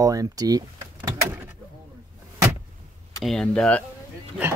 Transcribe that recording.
All empty. And